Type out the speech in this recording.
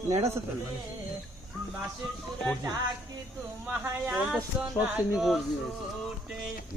Net আছে তো? সব চিনি 4G হয়েছে।